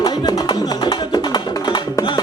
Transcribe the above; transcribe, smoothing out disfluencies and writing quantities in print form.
லைட்டா தூக்குங்க, லைட்டா தூக்குங்க.